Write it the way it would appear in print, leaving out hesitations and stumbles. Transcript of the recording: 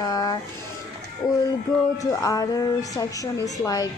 We'll go to other section. Is like